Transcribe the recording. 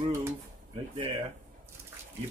Groove right there. You